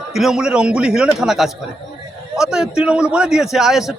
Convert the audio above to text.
তৃণমূলের অঙ্গুলি হিলনে থানা কাজ করে। অতএব তৃণমূল বলে দিয়েছে আইএসএফ।